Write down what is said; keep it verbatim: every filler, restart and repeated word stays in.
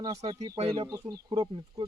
साठी पहिल्यापासून खुरपणी.